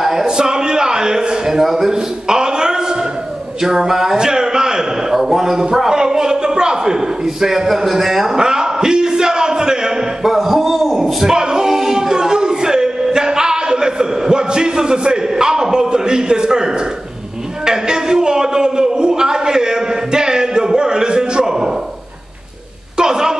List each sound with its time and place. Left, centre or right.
0.0 s a sound: centre
1.6 s a man's voice: centre
1.9 s a sound: centre
3.6 s a man's voice: centre
8.4 s a man's voice: centre
10.2 s a man's voice: centre
11.3 s music: centre
17.6 s a sound: centre
22.9 s a woman's voice: centre